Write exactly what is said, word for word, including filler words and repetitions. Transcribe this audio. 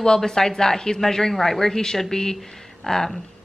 Well, besides that, he's measuring right where he should be. Um,